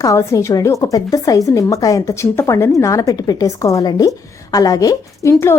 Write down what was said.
కావాల్సినవి చూడండి, ఒక పెద్ద సైజు నిమ్మకాయ అంత చింతపండుని నానబెట్టి పెట్టేసుకోవాలండి. అలాగే ఇంట్లో